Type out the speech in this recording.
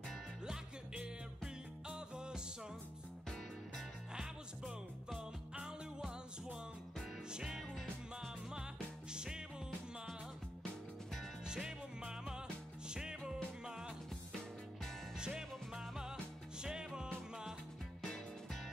Like every other son, I was born from only one's one. She was mama, she was ma, she was mama, she was ma, she was mama, she was ma.